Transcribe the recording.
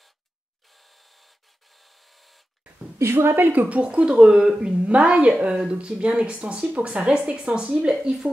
Je vous rappelle que pour coudre une maille donc qui est bien extensible, pour que ça reste extensible, il faut